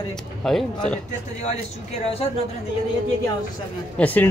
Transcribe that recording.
है। हजुर, त्यस्तो चाहिँ अहिले सुकेर सर, नत्र यति यति आउँछ सर। यहाँ।